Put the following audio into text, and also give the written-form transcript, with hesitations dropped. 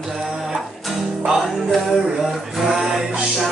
Under a bright.